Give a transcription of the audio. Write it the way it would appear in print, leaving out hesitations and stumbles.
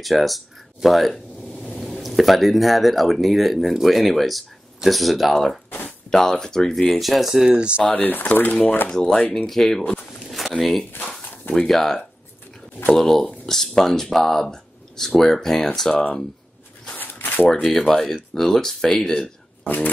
VHS, but if I didn't have it, I would need it. And then, well, anyways, this was $1. $1 for 3 VHSs. Spotted 3 more of the lightning cable. Neat. We got a little SpongeBob SquarePants, 4 gigabyte. It looks faded. I mean,